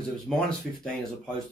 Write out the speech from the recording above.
It was minus 15 as opposed